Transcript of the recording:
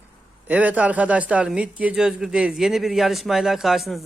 Evet arkadaşlar, Midyeci Özgür'deyiz. Yeni bir yarışmayla karşınızdayız.